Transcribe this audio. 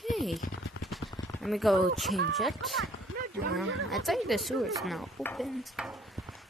Hey, let me go change it. I think the sewer is now open.